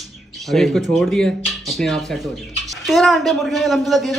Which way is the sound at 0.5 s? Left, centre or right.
Centre.